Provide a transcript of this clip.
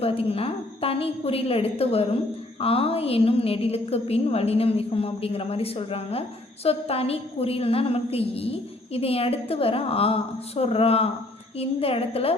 பார்த்திங்கன்னா தனி குறில் எடுத்து வரும் ஆ என்னும் நெடிலுக்கு பின் வல்லினம் மிகும் அப்படிங்கிற மாதிரி சொல்கிறாங்க. ஸோ தனி குறில்னா நமக்கு ஈ, இதை அடுத்து வர ஆ, ஸோ ரா, இந்த இடத்துல.